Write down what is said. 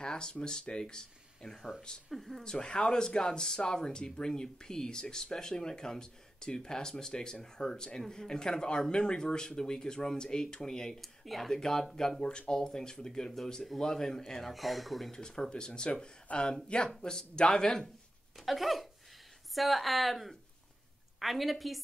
Past mistakes and hurts. Mm-hmm. So how does God's sovereignty bring you peace, especially when it comes to past mistakes and hurts? And kind of our memory verse for the week is Romans 8:28, that God works all things for the good of those that love him and are called according to his purpose. And so, let's dive in. Okay. So I'm going to piece